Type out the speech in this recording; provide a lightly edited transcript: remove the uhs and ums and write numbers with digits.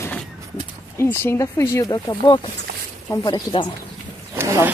Ixi, ainda fugiu da outra boca. Vamos por aqui dar.